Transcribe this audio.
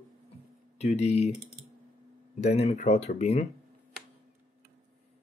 To the dynamic router bin.